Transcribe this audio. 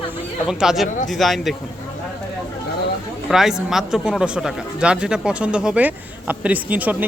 এবং কাজের ডিজাইন দেখুন। প্রাইস মাত্র 1500 টাকা। যার যেটা পছন্দ হবে আপনার স্ক্রিনশট নিয়ে।